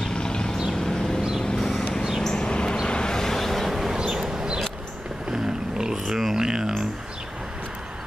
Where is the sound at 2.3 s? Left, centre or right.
Left.